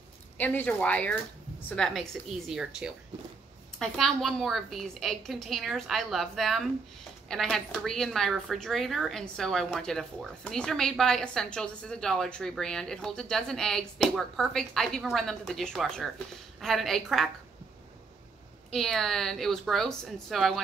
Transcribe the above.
And these are wired, so that makes it easier too. I found one more of these egg containers. I love them. And I had 3 in my refrigerator, and so I wanted a 4th. And these are made by Essentials. This is a Dollar Tree brand. It holds a dozen eggs. They work perfect. I've even run them through the dishwasher. I had an egg crack, and it was gross, and so I went